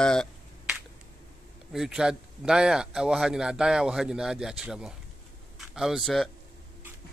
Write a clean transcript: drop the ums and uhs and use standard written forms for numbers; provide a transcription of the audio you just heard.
Metwa dan a ɛwɔ ha nyinaa, dan a ɛwɔ ha nyinaa de akyerɛ mo. Ahun sɛ.